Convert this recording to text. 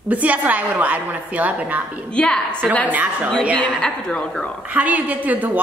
But see, that's what I would want. I'd want to feel it, but not be in pain. Yeah, so that's natural. You'd be an epidural girl. How do you get through the